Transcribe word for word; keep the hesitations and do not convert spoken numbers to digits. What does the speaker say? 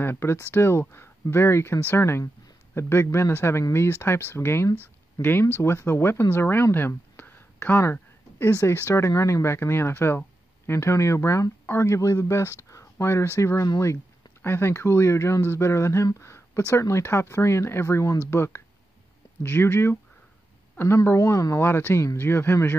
That, but it's still very concerning that Big Ben is having these types of gains, games with the weapons around him. Conner is a starting running back in the N F L. Antonio Brown, arguably the best wide receiver in the league. I think Julio Jones is better than him, but certainly top three in everyone's book. Juju, a number one on a lot of teams. You have him as your